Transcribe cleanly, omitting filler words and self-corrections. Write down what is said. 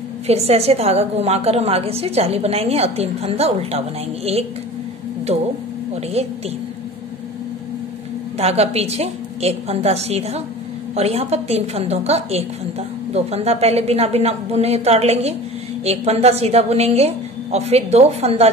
फिर से ऐसे धागा घुमाकर हम आगे से जाली बनाएंगे और 3 फंदा उल्टा बनाएंगे, 1, 2 और ये 3। धागा पीछे, एक फंदा सीधा और यहाँ पर 3 फंदों का एक फंदा, 2 फंदा पहले बिना बिना बुने उतार लेंगे, एक फंदा सीधा बुनेंगे और फिर 2 फंदा।